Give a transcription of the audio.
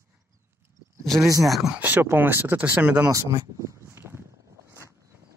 Железняк. Все полностью. Вот это все медоносы мои.